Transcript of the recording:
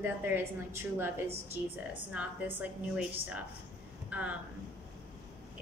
That there is and like true love is Jesus, not this like new age stuff.